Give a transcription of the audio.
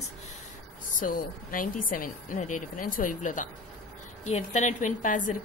So 97 நிறைய difference. So இவ்வளோ தான். எத்தனை ட்வின் பேர்ஸ் இருக்கு?